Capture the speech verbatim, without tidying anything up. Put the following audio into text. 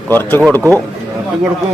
കുറച്ചും കൊടുക്കും. കൊടുക്കും.